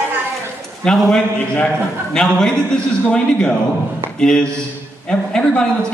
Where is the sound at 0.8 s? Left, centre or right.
Centre.